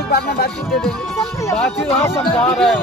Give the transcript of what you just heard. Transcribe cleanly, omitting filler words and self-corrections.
बाद में बातचीत दे देंगे। बातचीत वहाँ समझा रहे हैं।